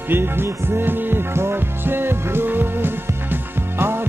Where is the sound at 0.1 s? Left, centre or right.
Right.